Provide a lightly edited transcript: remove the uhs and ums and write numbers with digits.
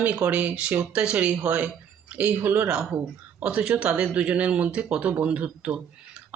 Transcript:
করে, সে অত্যাচারী হয়। এই হলো রাহু। অথচ তাদের দুজনের মধ্যে কত বন্ধুত্ব।